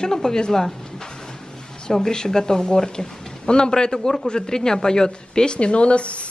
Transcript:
Машину повезла. Все, Гриша готов к горке. Он нам про эту горку уже 3 дня поет песни, но у нас